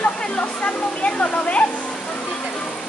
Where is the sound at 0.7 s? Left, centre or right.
Left.